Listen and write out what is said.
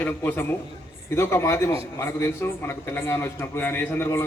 కోసము ఇదొక మాధ్యమం. మనకు తెలుసు, మనకు తెలంగాణ వచ్చినప్పుడు కానీ ఏ సందర్భంలో.